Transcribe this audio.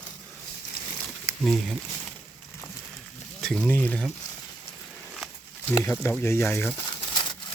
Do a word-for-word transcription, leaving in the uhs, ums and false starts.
นี่ครับ ถึงนี่เลยครับ นี่ครับดอกใหญ่ ๆ ครับ